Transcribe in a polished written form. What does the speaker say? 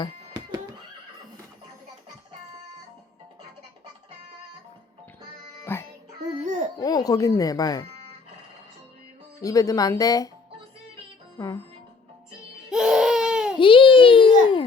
말. 어, 거기 있네, 말. 입에 넣으면 안 돼. 어. 히.